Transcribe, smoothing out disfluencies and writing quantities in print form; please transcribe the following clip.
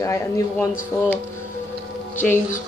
Guy, and the other one's for James.